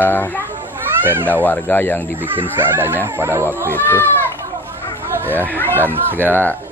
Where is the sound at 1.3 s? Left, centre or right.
Left.